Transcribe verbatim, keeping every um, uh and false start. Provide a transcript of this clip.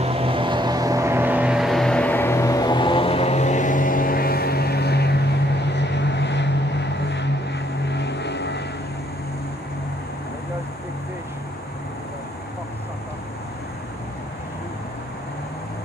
There goes the big fish. Cocksucker.